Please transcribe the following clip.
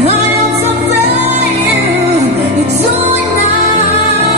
I hope someday you join us.